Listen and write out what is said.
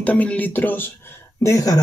Mililitros de jarabe.